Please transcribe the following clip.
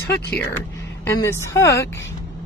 Hook here, and this hook